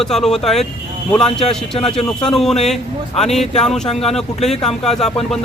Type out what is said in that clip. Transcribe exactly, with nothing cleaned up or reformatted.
चालू होत आहेत. मुलांच्या शिक्षणाचे नुकसान होऊ नये आणि त्या अनुषंगानं कुठलेही कामकाज आपण बंद.